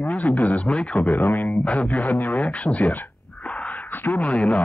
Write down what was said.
Music business make of it? I mean, have you had any reactions yet? Extraordinarily enough,